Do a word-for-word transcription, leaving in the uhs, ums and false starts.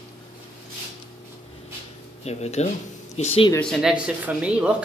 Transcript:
There we go. You see there's an exit for me, look.